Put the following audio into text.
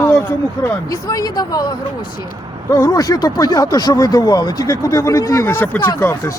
Була в цьому храмі? І свої давала гроші. Та гроші то понятно, що ви давали, тільки куди вони ділися, поцікавтеся.